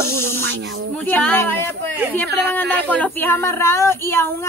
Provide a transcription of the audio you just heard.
Siempre van a andar con los pies amarrados y aún